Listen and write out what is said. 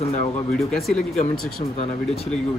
पसंद आया होगा। वीडियो कैसी लगी कमेंट सेक्शन में बताना, वीडियो अच्छी लगी।